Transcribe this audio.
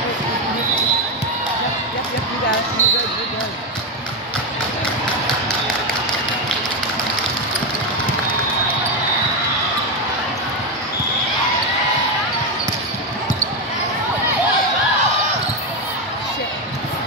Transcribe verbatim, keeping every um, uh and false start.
Yep, yep, yep, you got it. You're good, you're good.